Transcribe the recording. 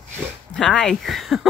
Hi.